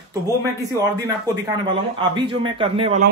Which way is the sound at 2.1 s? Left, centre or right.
Centre.